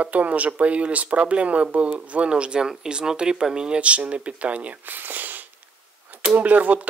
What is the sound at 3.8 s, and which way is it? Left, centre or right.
Speech, right.